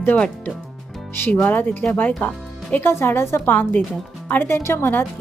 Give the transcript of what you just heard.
वाटतं. शिवाला तिथल्या बायका एका झाडाचं पान देतात आणि त्यांच्या मनात.